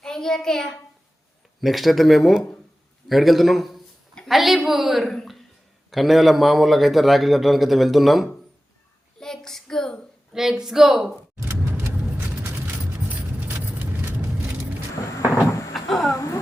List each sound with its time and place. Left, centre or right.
0.0 s a child's voice: centre
10.3 s speech: centre
11.4 s vehicle: right
12.1 s keys jangling: right
15.7 s a sound: centre
16.1 s a sound: left